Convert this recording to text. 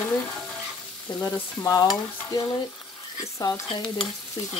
The little small skillet to saute the season.